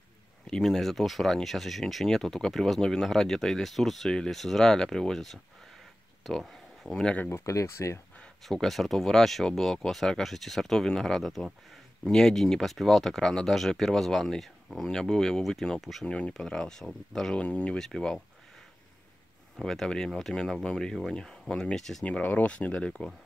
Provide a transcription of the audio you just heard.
Именно из-за того, что ранний. Сейчас еще ничего нету, только привозной виноград где-то или с Турции, или с Израиля привозится. То у меня как бы в коллекции, сколько я сортов выращивал, было около 46 сортов винограда, то ни один не поспевал так рано, даже первозванный. У меня был, я его выкинул, потому что мне он не понравился. Даже он не выспевал в это время, вот именно в моем регионе. Он вместе с ним рос недалеко.